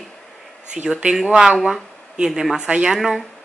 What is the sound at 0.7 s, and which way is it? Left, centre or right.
Speech, right.